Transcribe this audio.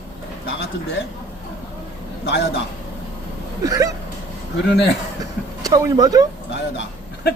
나 같은데? 나야 나. 그러네. 차훈이 맞아? 나야 나.